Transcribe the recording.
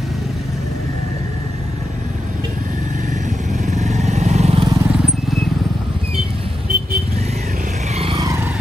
(no speech)